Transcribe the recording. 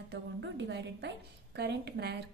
ತಗೊಂಡು divided by current.